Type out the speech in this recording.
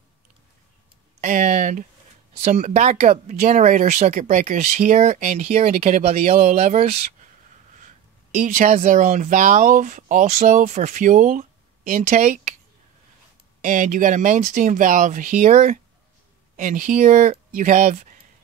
And some backup generator circuit breakers here and here, indicated by the yellow levers. Each has their own valve also for fuel intake. And you got a main steam valve here, and here you have